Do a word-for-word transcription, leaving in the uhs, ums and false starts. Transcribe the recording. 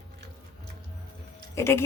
এটা কি?